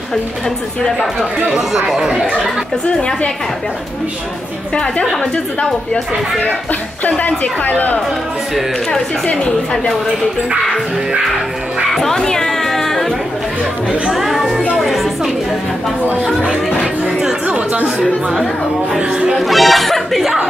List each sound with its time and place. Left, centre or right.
1.5 s speech: centre
2.9 s a woman's voice: centre
7.1 s a woman's voice: left
11.9 s music: centre
14.1 s speech: centre
18.9 s speech: right
19.3 s speech: centre